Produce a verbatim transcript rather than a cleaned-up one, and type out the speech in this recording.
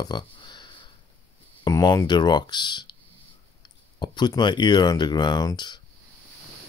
Among the rocks. I put my ear on the ground.